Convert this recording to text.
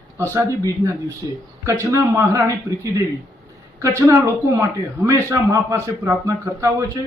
અષાઢી બીજના દિવસે કચ્છના મહારાણી પ્રીતિદેવી કચ્છના લોકો માટે હંમેશા મા પાસે પ્રાર્થના કરતા હોય છે.